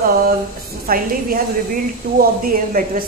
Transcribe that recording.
Finally, we have revealed two of the air mattress.